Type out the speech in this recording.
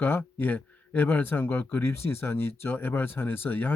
예, 에발산과 그리심산이 있죠. 에발산에서.